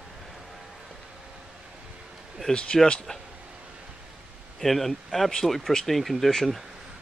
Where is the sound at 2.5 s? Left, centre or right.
Centre.